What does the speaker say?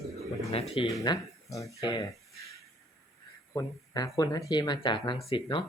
คุณนาทีนะ โอเค คุณนาทีมาจากรังสิตเนาะ